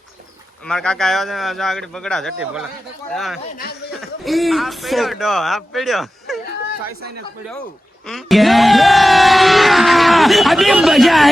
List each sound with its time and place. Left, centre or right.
0.6 s speech: centre
3.4 s speech: left
3.9 s speech: centre
8.0 s speech: centre